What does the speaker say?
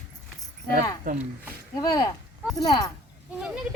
ரத்தம். இங்க பாரு. இல்ல.